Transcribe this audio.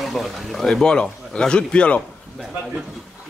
É bon, alor, razout pi alor.